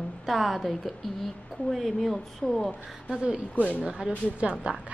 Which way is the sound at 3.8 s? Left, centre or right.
Right.